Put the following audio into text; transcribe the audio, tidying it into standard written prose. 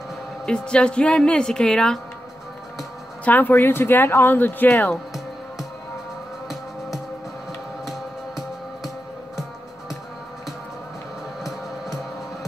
It's just you and me, Cicada. Time for you to get on the jail.